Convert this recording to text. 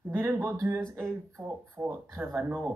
He didn't go to USA for Trevor Noah.